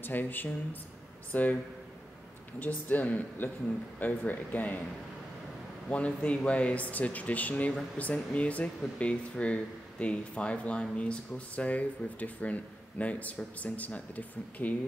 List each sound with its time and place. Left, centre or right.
0.0 s speech: left
2.6 s speech: left
5.9 s speech: left